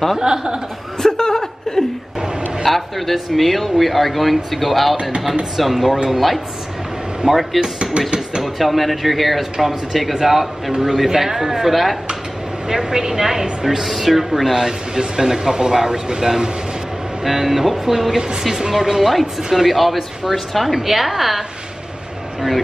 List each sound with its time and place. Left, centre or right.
0.2 s speech: right
1.0 s chuckle: centre
2.6 s speech: centre
7.2 s speech: right
8.5 s a woman's voice: centre
12.6 s a woman's voice: centre
14.5 s speech: right
17.2 s a woman's voice: centre